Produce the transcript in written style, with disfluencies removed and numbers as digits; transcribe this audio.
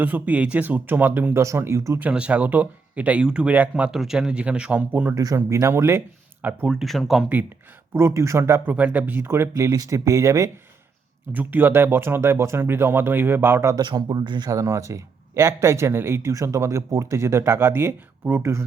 Philosophy HS উচ্চ মাধ্যমিক দর্শন ইউটিউব চ্যানেলে স্বাগত। এটা ইউটিউবের একমাত্র চ্যানেল যেখানে সম্পূর্ণ টিউশন বিনামূল্যে আর ফুল টিউশন কমপ্লিট। পুরো টিউশনটা প্রোফাইলটা ভিজিট করে প্লেলিস্টে পেয়ে যাবে। যুক্তি অধ্যায়, বচন অধ্যায়, বচনের বিরুদ্ধে অমাধ্যমে, এইভাবে 12টা অধ্যায় সম্পূর্ণ টিউশন সাজানো আছে। একটাই চ্যানেল, এই টিউশন তোমাদেরকে পড়তে যেতে টাকা দিয়ে পুরো টিউশন।